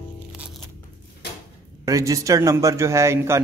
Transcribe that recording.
Registered number जो है इनका।